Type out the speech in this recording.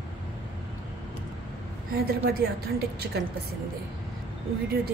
Hyderabadi authentic chicken पसंद है। Video.